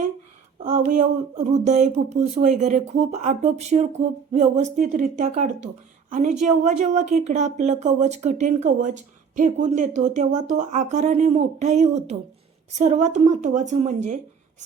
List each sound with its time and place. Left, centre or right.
0.6 s speech: right